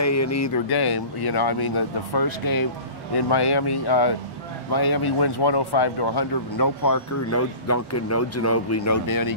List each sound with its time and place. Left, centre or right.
0.0 s speech: left
6.5 s speech: left